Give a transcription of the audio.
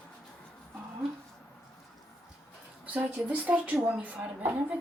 O. Słuchajcie, wystarczyło mi farby, nawet.